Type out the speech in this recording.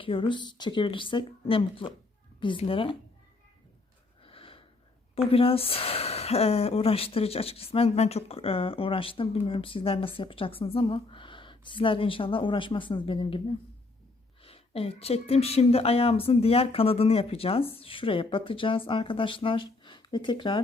Çekiyoruz. Çekebilirsek ne mutlu bizlere. Bu biraz uğraştırıcı açıkçası. Ben çok uğraştım. Bilmiyorum sizler nasıl yapacaksınız ama sizler de inşallah uğraşmazsınız benim gibi. Evet, çektim. Şimdi ayağımızın diğer kanadını yapacağız. Şuraya batacağız arkadaşlar. Ve tekrar.